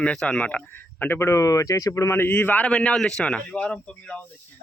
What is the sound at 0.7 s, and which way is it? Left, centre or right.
Speech, left.